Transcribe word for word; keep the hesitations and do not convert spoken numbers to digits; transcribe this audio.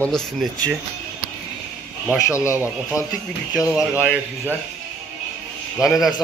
Zamanda sünnetçi. Maşallah var. Otantik bir dükkanı var, gayet güzel. Zannedersem.